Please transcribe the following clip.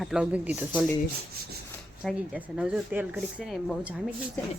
ખાટલો ઊભી દીધો, સોલી જાગી જશે ને. જો તેલ ઘડીક છે ને બહુ જામી ગયું છે ને.